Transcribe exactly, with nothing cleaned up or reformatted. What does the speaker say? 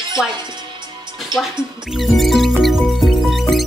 Swipe. Swipe.